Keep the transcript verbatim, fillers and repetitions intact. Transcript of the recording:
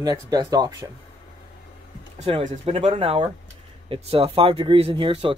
Next best option. So anyways, it's been about an hour. It's uh, five degrees in here, so it's